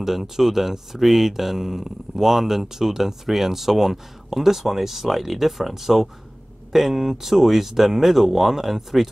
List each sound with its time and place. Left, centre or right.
0.0 s speech: centre